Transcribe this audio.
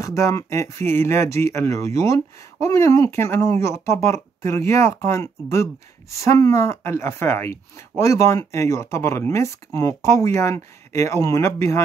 يستخدم في علاج العيون، ومن الممكن أنه يعتبر ترياقا ضد سم الأفاعي. وأيضا يعتبر المسك مقويا أو منبها.